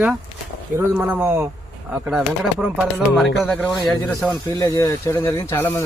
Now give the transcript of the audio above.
ఈరోజు మనము అక్కడ వెంకటాపురం పరిధిలో మరికల దగ్గర కూడా 807 ఫీల్డ్ చేయడం జరిగింది. చాలా మంది.